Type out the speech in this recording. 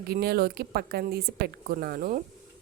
గిన్నెలోకి పక్కన తీసి పెట్టుకున్నాను.